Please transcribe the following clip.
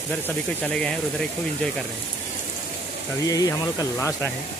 उधर सभी कोई चले गए हैं और उधर ही खूब इंजॉय कर रहे हैं। अभी यही हम लोग का लास्ट है।